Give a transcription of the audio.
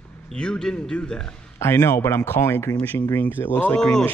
You didn't do that. I know, but I'm calling it Green Machine Green because it looks like Green Machine.